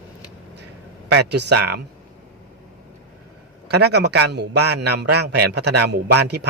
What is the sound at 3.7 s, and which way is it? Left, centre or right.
A man's voice, right.